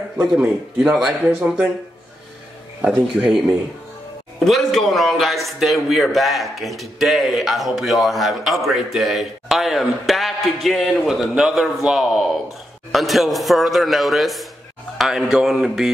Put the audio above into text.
Look at me. Do you not like me or something? I think you hate me. What is going on, guys? Today we are back, and today I hope we all have a great day. I am back again with another vlog. Until further notice, I am going to be